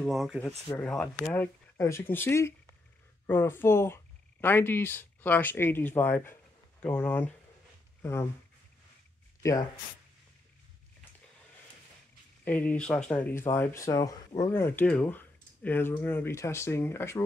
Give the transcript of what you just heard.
Long because it's very hot in the attic. As you can see, we're on a full 90s slash 80s vibe going on. Yeah. 80s slash 90s vibe. So what we're going to do is we're going to be testing, actually.